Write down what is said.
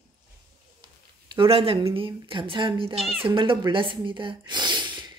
노란 장미님 감사합니다. 정말로 몰랐습니다.